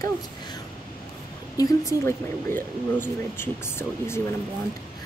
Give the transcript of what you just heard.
Goes. You can see like my rosy red cheeks so easy when I'm blonde.